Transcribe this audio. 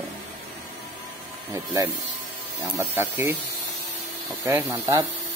Headlamp yang 4 kaki. Oke, mantap.